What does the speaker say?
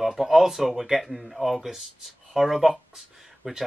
But also we're getting August's Horror Box, which